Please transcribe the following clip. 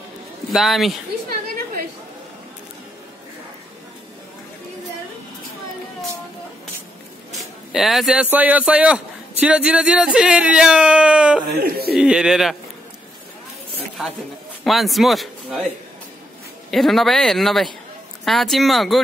दामी। Yes yes, सही हो सही हो। छिरो छिरो छिरो छिर्यो हेरेर। वान्स मोर। हेर्न नभए, हेर्न नभए। आचिम्म गुड।